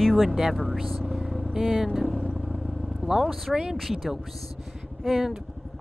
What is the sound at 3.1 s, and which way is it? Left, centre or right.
Speech, centre.